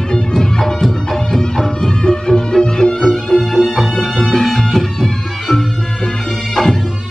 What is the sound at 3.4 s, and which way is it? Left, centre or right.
Music, centre.